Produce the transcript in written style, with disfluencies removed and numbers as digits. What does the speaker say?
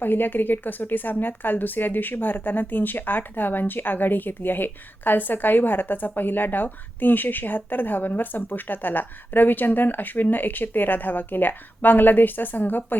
पहिल्या क्रिकेट कसोटी सामन्यात काल दुसऱ्या दिवशी भारतानं 308 धावांची आघाडी घेतली आहे. काल सकाळी भारताचा पहिला डाव 376 धावांवर संपुष्टात आला. रविचंद्रन अश्विननं 113 धावा केल्या. बांगलादेशचा संघ.